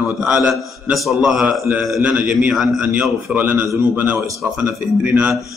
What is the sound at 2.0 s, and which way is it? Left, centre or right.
Speech, centre.